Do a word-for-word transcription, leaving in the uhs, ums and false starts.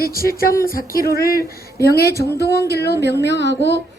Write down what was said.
칠 점 사 킬로미터를 명예 정동원길로 명명하고.